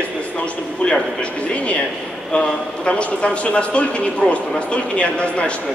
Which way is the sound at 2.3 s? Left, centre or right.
Left.